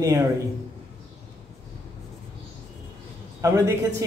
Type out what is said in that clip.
আমরা দেখেছি।